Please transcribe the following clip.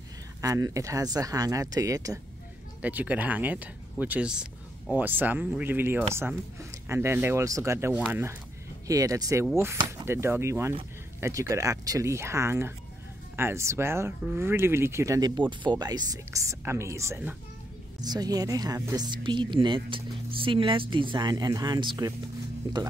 And it has a hanger to it that you could hang it, which is awesome, really, really awesome. And then they also got the one here that say woof, the doggy one that you could actually hang as well. Really, really cute. And they both 4x6. Amazing. So here they have the Speed Knit Seamless Design Enhanced Grip Glove.